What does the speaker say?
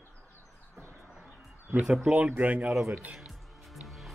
With a plant growing out of it.